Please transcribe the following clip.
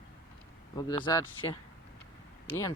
W ogóle zobaczcie. Nie wiem.